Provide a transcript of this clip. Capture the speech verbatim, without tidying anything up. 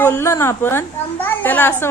बोललो ना आपण, त्याला असं.